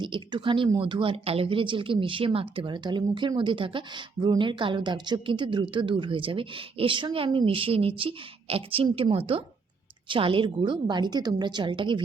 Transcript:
একটুখানি মধু আর অ্যালোভেরা জেলকে মিশিয়ে মাখতে পারো, তাহলে মুখের মধ্যে থাকা ব্রণের কালো দাগছোপ কিন্তু দ্রুত দূর হয়ে যাবে। এর সঙ্গে আমি মিশিয়ে নিচ্ছি এক চিমটে মতো চালের গুঁড়ো। বাড়িতে তোমরা চালটাকে